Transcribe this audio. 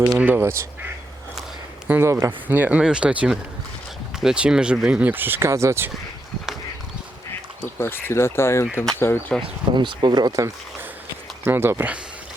Wylądować. No dobra, nie, my już lecimy. Lecimy, żeby im nie przeszkadzać. Popatrzcie, latają tam cały czas, tam i z powrotem. No dobra.